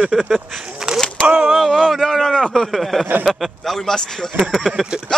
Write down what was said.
Oh, no, no, no. Now we must kill him.